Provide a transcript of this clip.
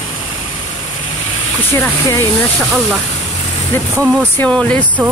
كلشي راه كاين ما شاء الله، les promotions، les soldes.